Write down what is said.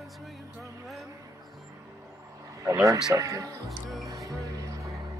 I learned something.